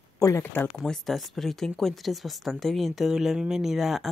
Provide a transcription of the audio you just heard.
Hola, ¿qué tal? ¿Cómo estás? Espero que te encuentres bastante bien. Te doy la bienvenida a